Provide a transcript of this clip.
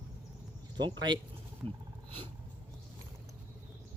สองไก่